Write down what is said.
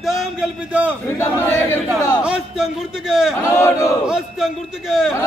గెలిపిద్దాం. హస్తం గుర్తుకే, హస్తం గుర్తుకే.